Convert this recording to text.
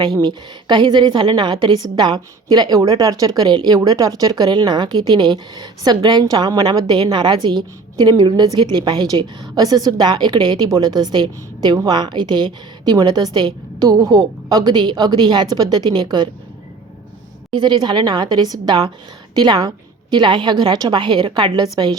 नाही मी. काही जरी झालं ना तरीसुद्धा तिला एवढं टॉर्चर करेल, एवढं टॉर्चर करेल ना की तिने सगळ्यांच्या मनामध्ये नाराजी तिने मिळूनच घेतली पाहिजे, असं सुद्धा इकडे ती बोलत असते. तेव्हा इथे ती म्हणत असते, तू हो अगदी अगदी ह्याच पद्धतीने कर. जरी झालं ना तरीसुद्धा तिला तिला ह्या घराच्या बाहेर काढलंच पाहिजे.